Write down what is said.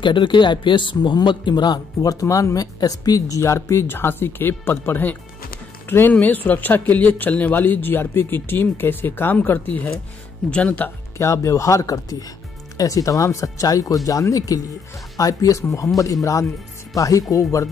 Cadre के IPS Mohammad Imran वर्तमान में एसपी जीआरपी झांसी के पद पर हैं। ट्रेन में सुरक्षा के लिए चलने वाली जीआरपी की टीम कैसे काम करती है, जनता क्या व्यवहार करती है, ऐसी तमाम सच्चाई को जानने के लिए आईपीएस मोहम्मद इमरान ने सिपाही को।